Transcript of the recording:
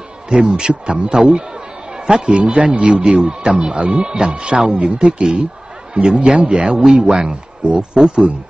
thêm sức thẩm thấu, phát hiện ra nhiều điều trầm ẩn đằng sau những thế kỷ, những dáng vẻ huy hoàng của phố phường.